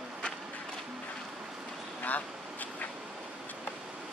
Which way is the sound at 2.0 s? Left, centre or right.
Left.